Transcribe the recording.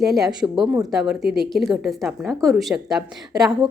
शुभ मुहूर्तावरती देखील घटस्थापना करू शकता. राहू.